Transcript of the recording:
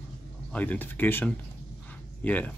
Identification. Yeah.